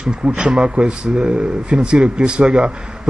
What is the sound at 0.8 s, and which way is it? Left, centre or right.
Speech, right.